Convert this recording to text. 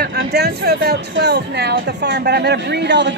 I'm down to about 12 now at the farm, but I'm going to breed all the